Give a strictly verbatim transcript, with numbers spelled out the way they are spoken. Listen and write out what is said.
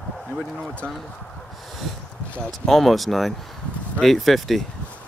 Anybody know what time it is? It's almost nine. eight fifty.